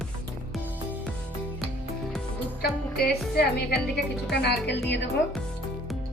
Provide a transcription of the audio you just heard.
দুধটা ফুটে এসছে, আমি এখান থেকে কিছুটা নারকেল দিয়ে দেবো।